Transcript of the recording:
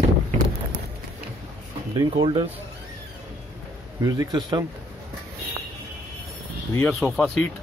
Drink holders, music system, rear sofa seat.